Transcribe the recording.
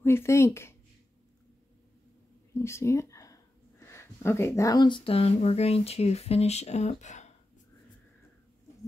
What do you think? Can you see it? Okay, that one's done. We're going to finish up.